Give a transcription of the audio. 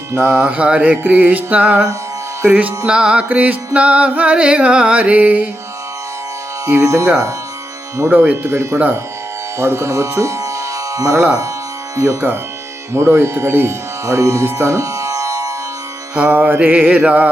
కృష్ణ హరే కృష్ణ కృష్ణ కృష్ణ హరే హరే. ఈ విధంగా మూడవ ఎత్తుగడి కూడా పాడుకొనవచ్చు. మరలా ఈ యొక్క మూడవ ఎత్తుగడి పాడి వినిపిస్తాను. హరే.